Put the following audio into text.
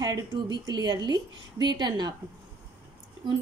Had to be clearly written up.